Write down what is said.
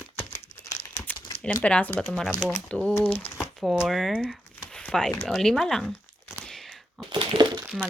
Ilang peraso ba ito, Marabou? 2, 4, 5. O, 5 lang. Okay.